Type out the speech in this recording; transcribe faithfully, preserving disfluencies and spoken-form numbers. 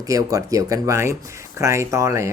เกลียวกอดเกี่ยวกันไว้ ใครตอแหล